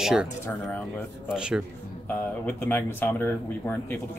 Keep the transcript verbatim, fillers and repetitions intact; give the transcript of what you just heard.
Sure. lot to turn around with. But Sure. Uh, with the magnetometer, we weren't able to